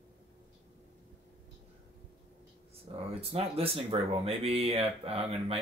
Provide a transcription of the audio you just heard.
So it's not listening very well. Maybe I'm gonna